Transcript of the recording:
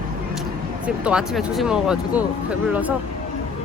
지금 또 아침에 조식 먹어가지고 배불러서.